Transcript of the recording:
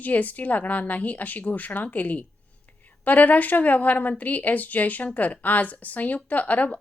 GST लागणार नाही अशी घोषणा केली. परराष्ट्र व्यवहार मंत्री एस जयशंकर आज संयुक्त अरब.